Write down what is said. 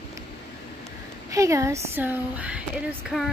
Hey guys, so it is currently